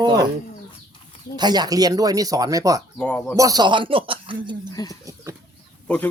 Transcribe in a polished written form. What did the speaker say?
สอน ถ้าอยากเรียนด้วยนี่สอนไหมพ่อ บ่ บ่สอน พวก